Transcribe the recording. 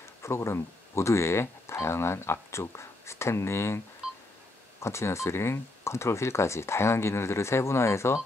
프로그램 모드에 다양한 앞쪽 step ring, continuous ring, control wheel까지 다양한 기능들을 세분화해서.